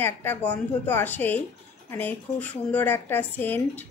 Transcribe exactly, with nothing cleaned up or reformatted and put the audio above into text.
একটা গন্ধ তো আসেই, মানে খুব সুন্দর একটা সেন্ট।